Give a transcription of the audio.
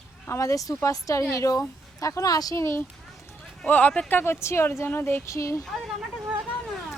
আমাদের superstar hero এখনো আসেনি, ও অপেক্ষা করছি ওর জন্য, দেখি।